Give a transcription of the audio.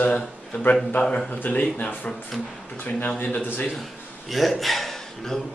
The bread and butter of the league now from between now and the end of the season. Yeah, you know,